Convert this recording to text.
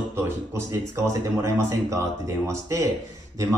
ょっと引っ越しで使わせてもらえませんかって電話して、で、ま